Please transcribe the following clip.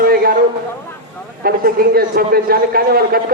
గారు కలిసి చెకింగ్ చేసి పంపించాలి. కానీ వాళ్ళు కట్టుకు.